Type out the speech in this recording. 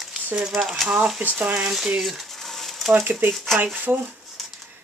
So about half, because Diane do like a big plateful.